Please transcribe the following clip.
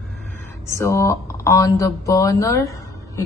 So on the burner, you